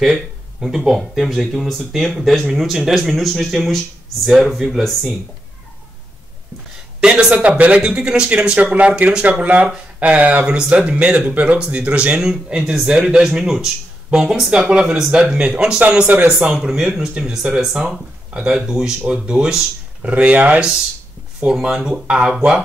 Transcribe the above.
Ok? Muito bom. Temos aqui o nosso tempo, 10 minutos. Em 10 minutos nós temos 0,5. Tendo essa tabela aqui, o que nós queremos calcular? Queremos calcular a velocidade média do peróxido de hidrogênio entre 0 e 10 minutos. Bom, como se calcula a velocidade média? Onde está a nossa reação primeiro? Nós temos essa reação, H2O2 reage formando água.